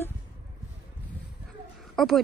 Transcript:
Or put.